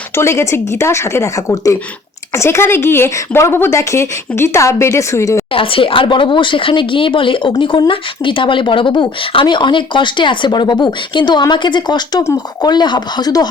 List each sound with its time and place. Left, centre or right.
0.2 s speech: left
5.5 s speech: left